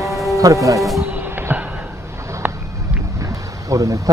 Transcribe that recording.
軽くないから。俺ね、